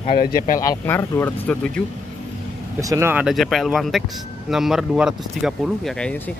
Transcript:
Ada JPL Alkmaar 227. Di sana ada JPL Wantex nomor 230 ya kayaknya sih.